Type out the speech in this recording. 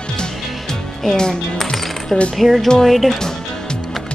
And the repair droid.